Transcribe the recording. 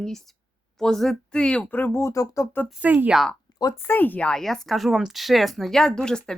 Позитив, прибуток. Тобто це я. Оце я. Я скажу вам чесно, я дуже стабільна.